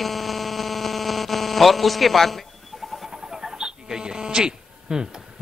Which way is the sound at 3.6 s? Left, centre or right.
Right.